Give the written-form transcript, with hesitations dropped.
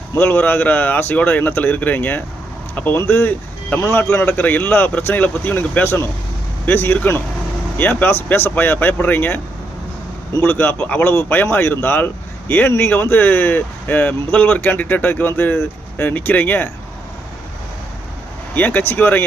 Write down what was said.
முதல்வராகிற ஆசையோட எண்ணத்தில் இருக்கிறீங்க. அப்போ வந்து தமிழ்நாட்டில் நடக்கிற எல்லா பிரச்சனைகளை பற்றியும் நீங்கள் பேசணும், பேசி இருக்கணும். ஏன் பேச பயப்படுறீங்க? உங்களுக்கு அப்போ அவ்வளவு பயமாக இருந்தால் ஏன் நீங்கள் வந்து முதல்வர் கேண்டிடேட்டுக்கு வந்து நிற்கிறீங்க? ஏன் கட்சிக்கு வர்றீங்க?